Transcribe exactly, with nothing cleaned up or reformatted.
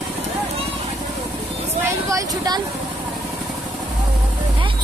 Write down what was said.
Ismail ball छुटल।